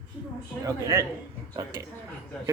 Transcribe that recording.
Okay. Okay.